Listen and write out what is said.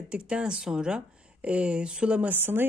Ettikten sonra sulamasını